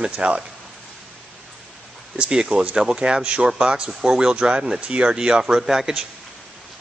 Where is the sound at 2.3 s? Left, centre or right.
Centre.